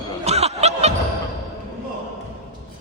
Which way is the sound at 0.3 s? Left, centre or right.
Centre.